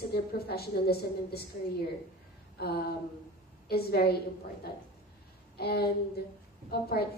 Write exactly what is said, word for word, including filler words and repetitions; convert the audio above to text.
Their professionalism in this career um, is very important. And apart